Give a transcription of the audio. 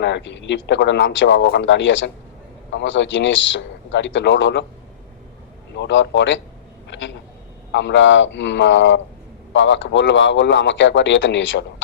আর কি। লিফটে করে নামছে, বাবা ওখানে দাঁড়িয়ে আছেন। সমস্ত জিনিস গাড়িতে লোড হলো। লোড হওয়ার পরে আমরা বাবাকে বললো, বাবা বললো আমাকে একবার ইয়েতে নিয়ে চলো।